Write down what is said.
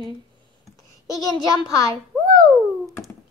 He can jump high. Woo!